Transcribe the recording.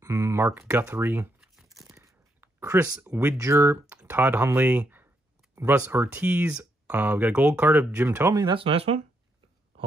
Mark Guthrie, Chris Widger, Todd Hundley, Russ Ortiz. We got a gold card of Jim Thome. That's a nice one.